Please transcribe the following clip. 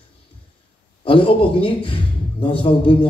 Ale obok nich nazwałbym.